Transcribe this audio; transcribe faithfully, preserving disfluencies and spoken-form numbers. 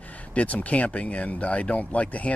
did some camping, and I don't like to hand